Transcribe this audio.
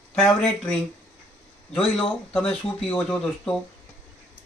Favourite drink જોઈ લો તમે શું પીવો છો દોસ્તો.